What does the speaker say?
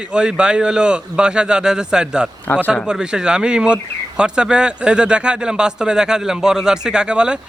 ওই ভাই হলো বাসায় যা দেখা যাচ্ছে 4 দাঁত, কথার উপর বিশ্বাস। আমি ইমোত হোয়াটসঅ্যাপে এই যে দেখা দিলাম, বাস্তবে দেখা দিলাম বড় জার্সি কাকে বলে।